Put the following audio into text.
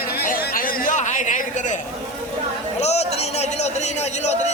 Hello, 30 ના kilo, 30 ના kilo, 30.